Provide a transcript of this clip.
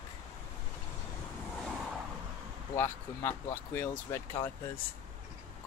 Black with matte black wheels, red calipers.